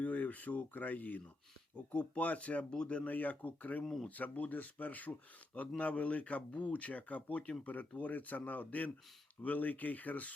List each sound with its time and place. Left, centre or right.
0.0 s speech: left
3.1 s speech: left